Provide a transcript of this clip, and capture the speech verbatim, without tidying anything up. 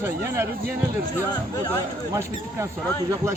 Yeneriz, yeniliriz ya. Burada maç bittikten sonra kucaklaş.